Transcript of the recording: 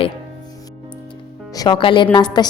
সকালের নাস্তা।